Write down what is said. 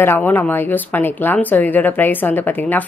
நம்ம யூஸ் பண்ணிக்கலாம். ஸோ இதோட ப்ரைஸ் வந்து பார்த்திங்கன்னா